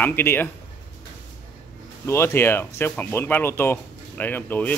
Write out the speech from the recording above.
8 cái đĩa. Đũa thì xếp khoảng 4 bát lô tô. Đấy là đối với.